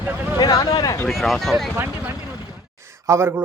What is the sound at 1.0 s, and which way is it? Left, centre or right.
Speech, centre.